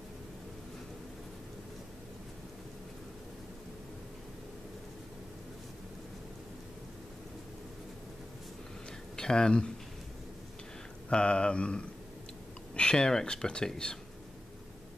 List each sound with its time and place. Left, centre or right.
9.1 s speech: centre
11.1 s speech: centre